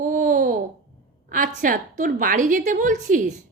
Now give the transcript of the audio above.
ও আচ্ছা, তোর বাড়ি যেতে বলছিস?